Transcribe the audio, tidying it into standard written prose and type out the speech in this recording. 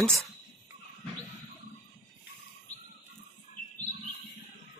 Friends.